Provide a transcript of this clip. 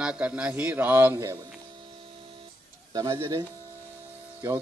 करना ही रॉन्ग है बोले। समझ रहे? क्यों?